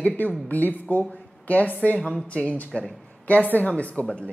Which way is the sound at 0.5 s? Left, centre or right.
Left.